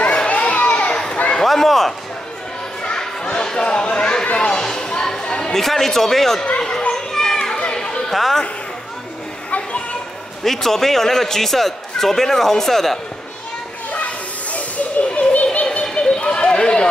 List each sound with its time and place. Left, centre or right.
0.0 s children playing: left
0.9 s a sound: left
1.4 s a sound: centre
2.8 s children playing: left
3.3 s basketball bounce: left
4.5 s chatter: centre
6.9 s children playing: centre
8.1 s speech: centre
9.5 s children playing: left
10.4 s a man's voice: centre
13.9 s children playing: left
15.8 s run: left